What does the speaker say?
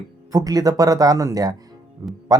फुटली तर परत आणून द्या.